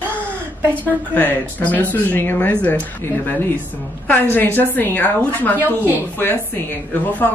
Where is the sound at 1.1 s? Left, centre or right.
Left.